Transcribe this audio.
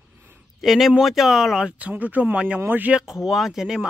Chị nên mua cho là从这做mà nhung mua giết khóa chị nên mà.